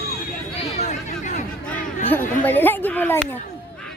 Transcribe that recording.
Kembali lagi bolanya.